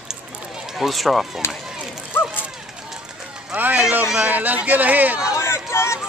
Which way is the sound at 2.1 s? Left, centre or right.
Left.